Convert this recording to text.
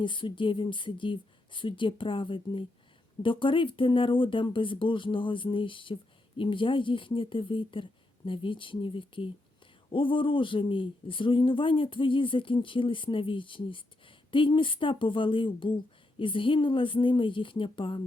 Суддєвім сидів, суддє праведний. Докорив ти народам безбожного знищив, ім'я їхнє ти витер на вічні віки. О, вороже мій, зруйнування твої закінчились на вічність. Ти й міста повалив був, і згинула з ними їхня пам'ять.